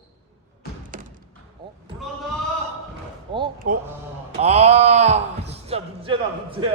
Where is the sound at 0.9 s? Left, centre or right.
Right.